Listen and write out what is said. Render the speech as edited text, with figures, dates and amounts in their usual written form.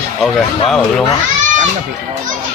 Ok, quá bự luôn á.